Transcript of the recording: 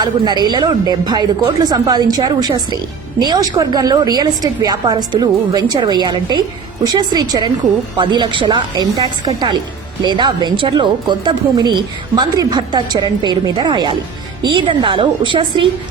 4.5 ఏళ్లలో 75 కోట్లు సంపాదించారు ఉషాశ్రీ. నియోజకవర్గంలో రియల్ ఎస్టేట్ వ్యాపారస్తులు వెంచర్ వేయాలంటే ఉషాశ్రీ చరణ్ కు 10 లక్షల ఎంటాక్స్ కట్టాలి. లేదా వెంచర్లో కొత్త భూమిని మంత్రి భర్త చరణ్ పేరు మీద రాయాలి. ఈ దందాలో ఉషాశ్రీ,